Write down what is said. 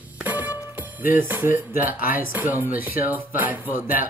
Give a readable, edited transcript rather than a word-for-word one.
This is the ice cream Michelle Pfeiffer, that.